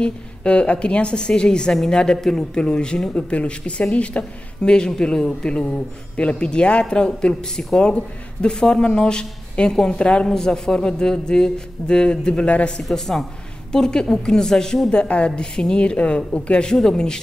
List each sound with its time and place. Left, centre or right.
0.0 s a woman's voice: left
12.8 s a woman's voice: centre